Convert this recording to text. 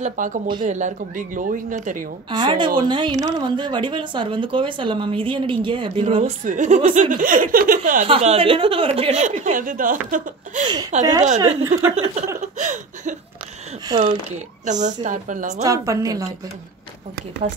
பார்க்கும்போது எல்லாருக்கும் அப்படியே க்ளோயிங்கா தெரியும். ஆடு ஒன்று, இன்னொன்று வந்து வடிவேலு சார் வந்து கோவை சரளா மேம் இது என்னடி இங்கே அப்படின்னு ரோஸ். அதுதான் அது. நினைப்பு வருது எனக்கு. அதுதான் அதுதான். ஓகே, நம்ம ஸ்டார்ட் பண்ணலாமா? ஸ்டார்ட் பண்ணிடலாம் இப்போ. Okay, first.